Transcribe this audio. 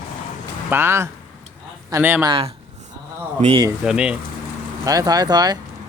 ป้า อันแน่มา นี่เจ้านี่ ถอยถอยถอย